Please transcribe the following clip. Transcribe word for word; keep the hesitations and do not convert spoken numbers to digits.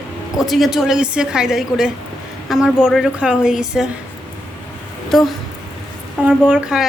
কোচিংয়ে চলে গেছে খাই দাই করে, আমার বরেরও খাওয়া হয়ে গেছে। তো আমার বর খায়।